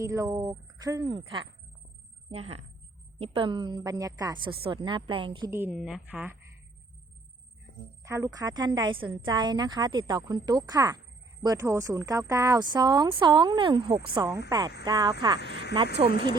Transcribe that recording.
โลครึ่งค่ะ เนี่ยค่ะ นี่เป็นบรรยากาศสดๆ หน้าแปลงที่ดินนะคะ ถ้าลูกค้าท่านใดสนใจนะคะ ติดต่อคุณตุ๊กค่ะ เบอร์โทร 0992216289 ค่ะ นัดชมที่